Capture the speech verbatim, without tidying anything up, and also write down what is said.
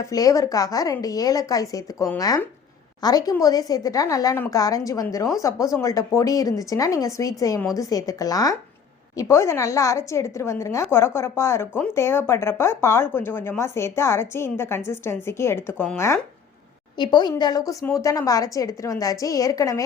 ஃப்ளேவருக்காக ரெண்டு ஏலக்காய் சேர்த்துக்கோங்க. அரைக்கும் போதே சேர்த்துட்டா நல்லா நமக்கு அரைஞ்சி வந்துடும். சப்போஸ் உங்கள்கிட்ட பொடி இருந்துச்சுன்னா நீங்கள் ஸ்வீட் செய்யும் போது சேர்த்துக்கலாம். இப்போது இதை நல்லா அரைச்சி எடுத்துகிட்டு வந்துருங்க. கொர கொரப்பாக இருக்கும். தேவைப்படுறப்ப பால் கொஞ்சம் கொஞ்சமாக சேர்த்து அரைச்சி இந்த கன்சிஸ்டன்சிக்கு எடுத்துக்கோங்க. இப்போது இந்த அளவுக்கு ஸ்மூத்தாக நம்ம அரைச்சி எடுத்துகிட்டு வந்தாச்சு. ஏற்கனவே.